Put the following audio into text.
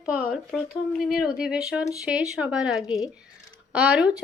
পর প্রথম দিনের অধিবেশন শেষ হবার আগে আরও।